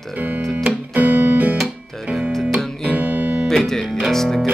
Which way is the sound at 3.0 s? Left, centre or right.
Right.